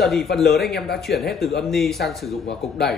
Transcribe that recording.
Giờ thì phần lớn anh em đã chuyển hết từ âm ni sang sử dụng vào cục đẩy.